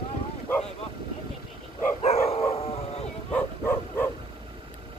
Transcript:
ได้ปะ